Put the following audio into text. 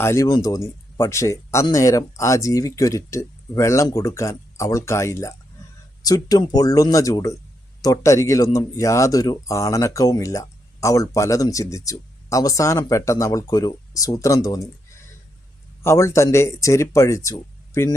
അലിവും തോന്നി. പക്ഷേ അന്നേരം ആ ജീവിക്കൊരിറ്റ് വെള്ളം കൊടുക്കാൻ അവൾക്കായില്ല. ചുറ്റും പൊള്ളുന്ന ചൂട്, തൊട്ടരികിലൊന്നും യാതൊരു ആളനക്കവുമില്ല. അവൾ പലതും ചിന്തിച്ചു. അവസാനം പെട്ടെന്ന് അവൾക്കൊരു സൂത്രം തോന്നി. അവൾ തന്റെ ചെരിപ്പഴിച്ചു. പിന്നെ.